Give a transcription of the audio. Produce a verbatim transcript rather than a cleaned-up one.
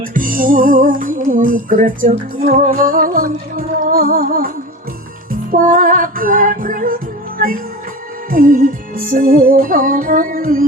ทุ่งกระโจมทอง ฝากเพลงรักไว้ สู่ห้อง